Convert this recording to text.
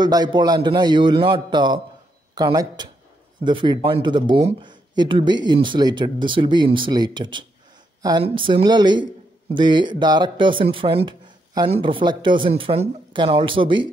Dipole antenna, you will not connect the feedpoint to the boom. It will be insulated. This will be insulated. And similarly, the directors in front and reflectors in front can also be